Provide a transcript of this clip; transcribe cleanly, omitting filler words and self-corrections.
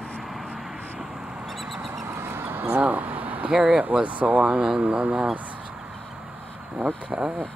Well, Harriet was the one in the nest. Okay.